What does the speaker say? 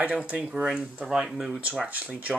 I don't think we're in the right mood to actually join.